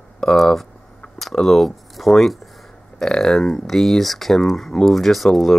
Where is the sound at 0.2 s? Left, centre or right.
Centre.